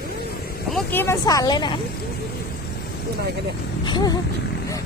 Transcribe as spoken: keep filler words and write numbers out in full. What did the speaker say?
เมื่อกี้มันสั่นเลยนะ อะไรกันเนี่ย